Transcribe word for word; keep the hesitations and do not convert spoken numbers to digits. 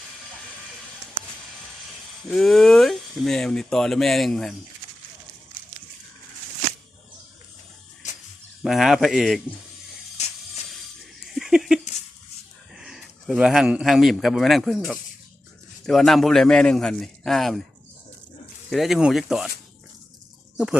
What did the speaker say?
เอ้ยแม่มันนี่ต่อแล้วแม่หนึ่งหัน มาหาพระเอก เพิ่นว่าห้างห้างมีมครับบ่แม่นห้างเพิ่งหรอก แต่ว่าน้ำผมเลยแม่หนึ่งพันนี่ห้ามนี่ จะได้จังหูจักตอด